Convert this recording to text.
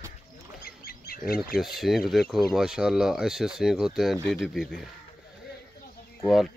इनके सींग देखो माशाल्लाह, ऐसे सींग होते हैं DDP के। क्वालिटी।